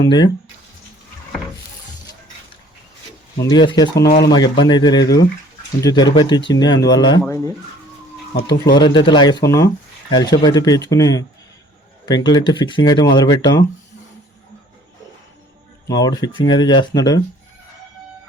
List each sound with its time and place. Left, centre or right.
0.0 s speech: centre
3.3 s speech: centre
8.3 s speech: left
8.6 s speech: centre
15.9 s speech: centre